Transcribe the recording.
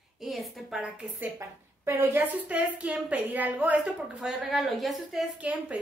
Y para que sepan. Pero ya si ustedes quieren pedir algo, esto porque fue de regalo, ya si ustedes quieren pedir